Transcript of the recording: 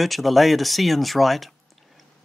Church of the Laodiceans write,